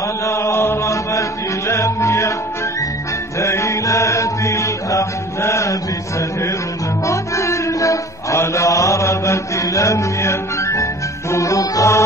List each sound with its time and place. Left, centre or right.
0.2 s chant: left
1.7 s music: left
3.3 s mantra: left